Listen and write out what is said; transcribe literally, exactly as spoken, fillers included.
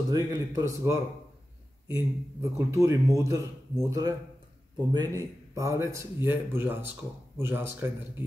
Dvignili prst gor. In v kulturi mudr, mudre, pomeni palec je božansko, božanska energija.